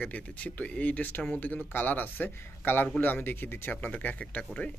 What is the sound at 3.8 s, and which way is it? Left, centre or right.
Speech, left.